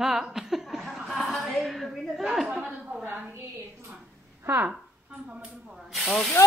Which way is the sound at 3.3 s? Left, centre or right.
Right.